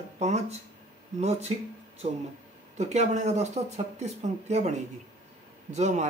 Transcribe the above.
5 9 6 54, तो क्या बनेगा दोस्तों, 36 पंक्तियां बनेगी जो हमारे।